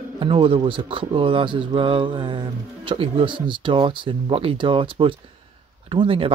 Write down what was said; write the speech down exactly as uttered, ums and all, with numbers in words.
I know there was a couple of others as well, um, Jockey Wilson's Darts and Wacky Darts, but I don't think I've